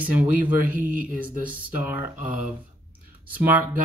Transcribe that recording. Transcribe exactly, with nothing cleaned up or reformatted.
Jason Weaver, he is the star of Smart Guy.